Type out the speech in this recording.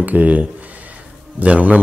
Que de alguna